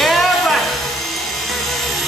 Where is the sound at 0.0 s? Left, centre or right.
Centre.